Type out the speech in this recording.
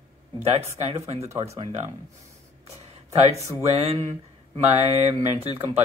That's kind of when the thoughts went down. That's when my mental compulsion.